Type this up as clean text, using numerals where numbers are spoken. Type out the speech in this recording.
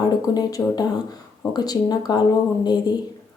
ఆడుకునే చోట ఒక చిన్న కాల్వ ఉండేది.